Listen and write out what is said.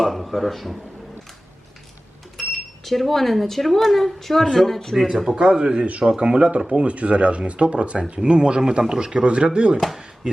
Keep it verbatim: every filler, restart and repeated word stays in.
Ладно, хорошо. Червоне на червоне, чорне Все, на чорне. Дивіться, показує, що акумулятор повністю заряджений, сто відсотків. Ну, може, ми там трошки розрядили. І